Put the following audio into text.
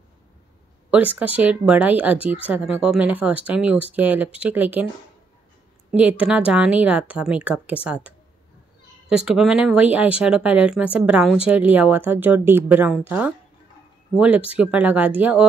और इसका शेड बड़ा ही अजीब सा था। मेरे को, मैंने first time use किया है लिपस्टिक, लेकिन ये इतना जा नहीं रहा था मेकअप के साथ। तो इसके ऊपर मैंने वही eye shadow palette में से ब्राउन शेड लिया हुआ था, जो डीप ब्राउन था, वो लिप्स के ऊपर लगा दिया। और।